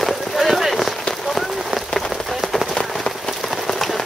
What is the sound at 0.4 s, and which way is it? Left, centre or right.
Rain on surface, centre.